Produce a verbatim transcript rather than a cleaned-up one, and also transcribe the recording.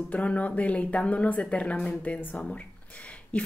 Trono, deleitándonos eternamente en su amor. Y